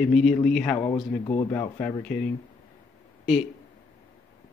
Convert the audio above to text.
Immediately how I was going to go about fabricating it.